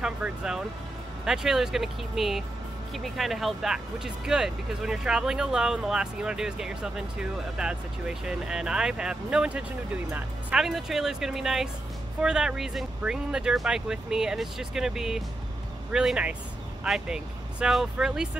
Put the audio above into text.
Comfort zone. That trailer is going to keep me kind of held back, which is good because when you're traveling alone, the last thing you want to do is get yourself into a bad situation, and I have no intention of doing that. Having the trailer is going to be nice for that reason, bringing the dirt bike with me, and it's just going to be really nice, I think. So for at least the